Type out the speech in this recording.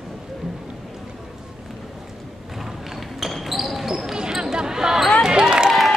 We have the